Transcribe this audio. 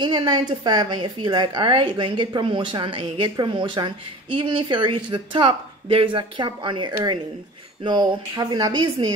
In your 9 to 5 and you feel like, all right, you're going to get promotion and you get promotion, even if you reach the top, there is a cap on your earnings. Now, having a business,